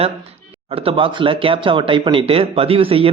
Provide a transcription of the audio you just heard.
அடுத்த பாக்ஸில் கேப்சாவை டைப் பண்ணிட்டு பதிவு செய்ய.